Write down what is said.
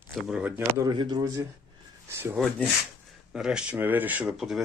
Доброго дня, дорогі друзі. Сьогодні нарешті ми вирішили подивитися.